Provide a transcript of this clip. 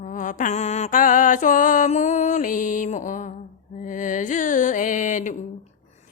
Phaaj qab suab mus li muaj zwb es lus.